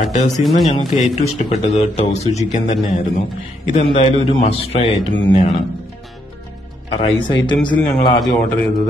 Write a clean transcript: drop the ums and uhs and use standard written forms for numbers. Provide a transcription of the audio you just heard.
സ്റ്റാർട്ടേഴ്സിൽ നിന്ന് ഞങ്ങൾക്ക് ഏറ്റവും ഇഷ്ടപ്പെട്ടത് ടോസു ചിക്കൻ തന്നെയായിരുന്നു. ഇതെന്തായാലും ഒരു must try item തന്നെയാണ്. റൈസ് ഐറ്റംസിൽ ഞങ്ങൾ ആദ്യം ഓർഡർ ചെയ്തത്